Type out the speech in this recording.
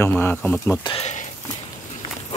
Mga kamotmot.